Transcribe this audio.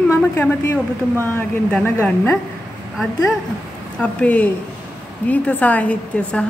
මම කැමතියි ඔබතුමාගෙන් දැනගන්න අද අපේ ගීත සාහිත්‍ය සහ